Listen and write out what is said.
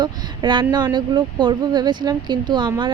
রান্না অনেকগুলো করবো ভেবেছিলাম, কিন্তু আমার।